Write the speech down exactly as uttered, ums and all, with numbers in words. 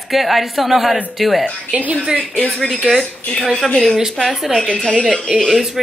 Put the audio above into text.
Good. I just don't know how to do it. Indian food is really good, and coming from an English person, I can tell you that it is really